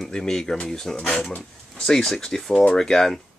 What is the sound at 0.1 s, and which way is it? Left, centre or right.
Speech, centre.